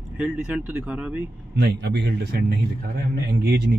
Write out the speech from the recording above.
Hill descent तो दिखा रहा है अभी। नहीं, अभी हिल डिसेंट नहीं दिखा रहा है, हमने एंगेज नहीं।